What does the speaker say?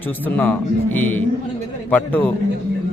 చూస్తున్న ఈ పట్టు.